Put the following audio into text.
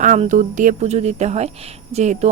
আম দুধ দিয়ে পুজো দিতে হয়, যেহেতু।